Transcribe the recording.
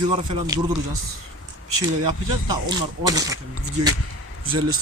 Videoları falan durduracağız. Bir şeyler yapacağız da onlar olacak zaten. Videoyu güzelleştireceğiz.